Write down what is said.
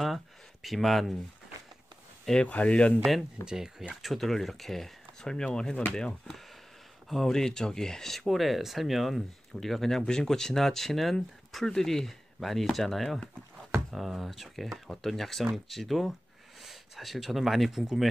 비만에 관련된 이제 그 약초들을 이렇게 설명을 한 건데요. 우리 저기 시골에 살면 우리가 그냥 무심코 지나치는 풀들이 많이 있잖아요. 저게 어떤 약성일지도 사실 저는 많이 궁금해.